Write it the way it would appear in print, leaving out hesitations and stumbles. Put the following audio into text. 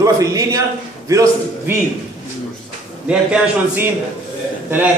في ال linear velocity V اللي هي بكام يا باشمهندسين؟ 3.